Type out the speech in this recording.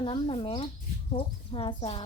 น้ำนะแม่653